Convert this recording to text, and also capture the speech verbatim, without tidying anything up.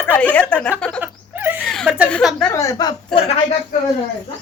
सकाळी येताना. बरं चल, मी थांब, दरवाजा पोरगा हाय का?